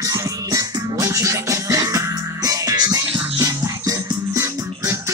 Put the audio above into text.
What you thinking of my smoking hot Cadillac?